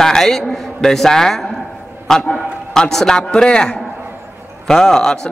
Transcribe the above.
អីដោយសារអត់ស្ដាប់ព្រះបើអត់។